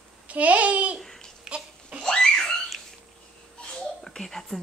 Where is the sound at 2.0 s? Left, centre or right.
Centre.